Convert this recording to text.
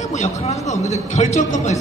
뭐 역할을 하는 건 없는데 결정권만.